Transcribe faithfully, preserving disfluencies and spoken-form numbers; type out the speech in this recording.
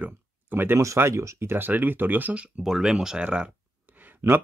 Cometemos fallos y tras salir victoriosos volvemos a errar. No.